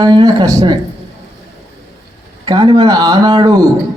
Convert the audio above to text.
అయినా కష్టమే. కానీ మరి ఆనాడు